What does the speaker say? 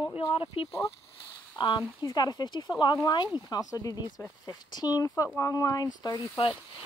Won't be a lot of people. He's got a 50-foot long line. You can also do these with 15-foot long lines, 30-foot.